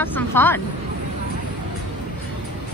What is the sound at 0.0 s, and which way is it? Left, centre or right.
Speech, centre.